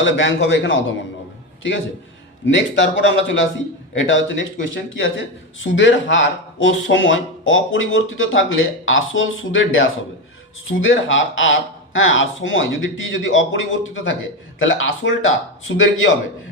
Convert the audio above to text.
তাহলে ব্যাংক হবে এখানে অধমান্য হবে, ঠিক আছে। নেক্সট, তারপরে আমরা চলে আসি, এটা হচ্ছে নেক্সট কোয়েশ্চেন কি আছে, সুদের হার ও সময় অপরিবর্তিত থাকলে আসল সুদের ড্যাশ হবে। সুদের হার আর হ্যাঁ আর সময় যদি টি যদি অপরিবর্তিত থাকে তাহলে আসলটা সুদের কি হবে?